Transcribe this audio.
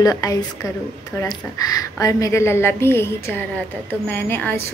Ice करूँ थोड़ा सा। और मेरे लल्ला भी यही चाह रहा था, तो मैंने आज।